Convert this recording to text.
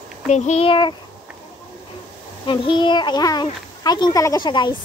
Then here. And here, ayan. Hiking talaga siya, guys.